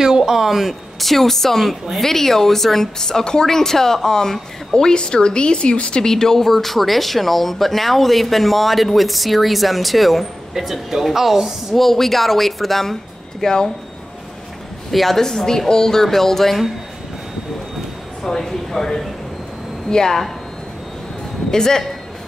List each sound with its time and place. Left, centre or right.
0.0 s speech: centre
1.0 s a woman's voice: centre; by 6.0 s left
6.0 s speech: centre
11.7 s speech: centre
13.4 s speech: centre
14.9 s a woman's voice: centre
18.2 s a woman's voice: centre
21.5 s a woman's voice: centre